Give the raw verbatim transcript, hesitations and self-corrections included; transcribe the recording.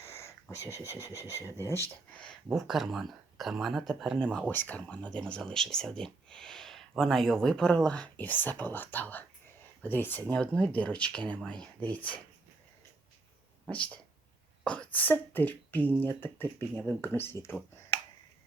Ось, ось, ось, ось, ось, ось, дивіться. Був карман. Кармана тепер нема. Ось карман один залишився один. Вона його випорола і все полатала. Подивіться, ні одної дирочки немає. Дивіться. Бачите? Оце терпіння, так терпіння, вимкну світло.